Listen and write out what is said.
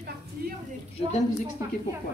Je viens de vous expliquer pourquoi.